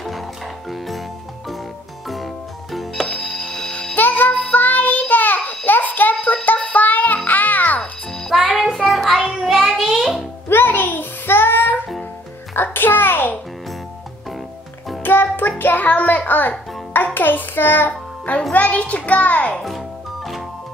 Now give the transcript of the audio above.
There's a fire there. Let's go put the fire out. Fireman Sam, are you ready? Ready, sir. Okay. Go put your helmet on. Okay, sir. I'm ready to go.